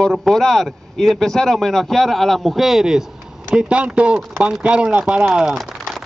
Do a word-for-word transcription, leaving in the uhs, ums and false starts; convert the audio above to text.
Incorporar y de empezar a homenajear a las mujeres que tanto bancaron la parada.